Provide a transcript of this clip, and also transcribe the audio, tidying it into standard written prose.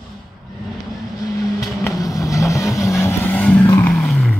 (no speech)